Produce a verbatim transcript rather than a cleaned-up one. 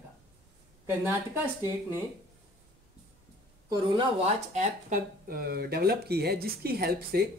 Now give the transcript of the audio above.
Karnataka state ने corona watch app का develop की है, जिसकी हेल्प से।